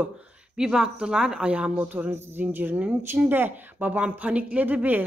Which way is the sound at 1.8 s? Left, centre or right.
Right.